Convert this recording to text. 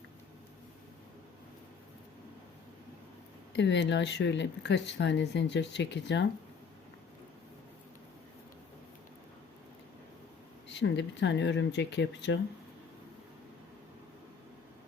Evvela şöyle birkaç tane zincir çekeceğim. Şimdi bir tane örümcek yapacağım.